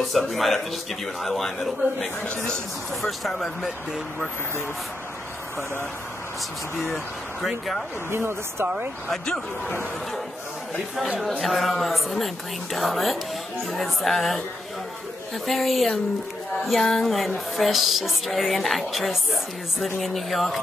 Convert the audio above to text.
Close up, we might have to just give you an eye line that'll make Actually, this is the first time I've met Dave, worked with Dave, but seems to be a great guy. And you know the story? I do. I'm Eleanor Wilson. I'm playing Darla, who is a very young and fresh Australian actress who's living in New York.